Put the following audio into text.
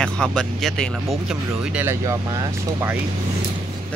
Hòa Bình giá tiền là 450. Đây là giò mã số 7.